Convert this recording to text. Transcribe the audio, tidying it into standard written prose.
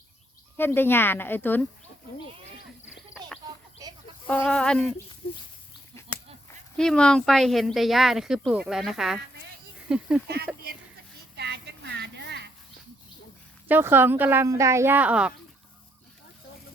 เห็นแต่หญ้านะไอ้ตุน อ๋ออัน ที่มองไปเห็นแต่หญ้านี่คือปลูกแล้วนะคะ เจ้าของกำลังได้หญ้าออก